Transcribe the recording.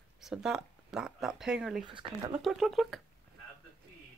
So that pain relief has come back. Look, look, look, look.